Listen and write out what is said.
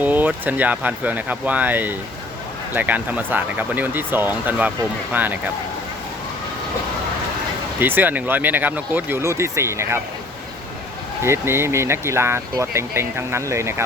ชชัญญาพานเฟืองนะครับว่าย รายการธรรมศาสตร์นะครับ วันนี้วันที่ 2 ธันวาคม 65 นะครับ ผีเสื้อ 100 เมตรนะครับน้องกู๊ดอยู่ลู่ที่ 4 นะครับ heat นี้มีนักกีฬาตัวเต็งๆทั้งนั้นเลยนะครับ